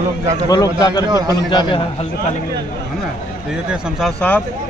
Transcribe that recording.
वो लोग जाकर के जाके हल निकालेंगे, है ना। तो ये थे शमशाद साहब।